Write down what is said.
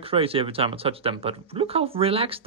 Crazy every time I touch them, but look how relaxed.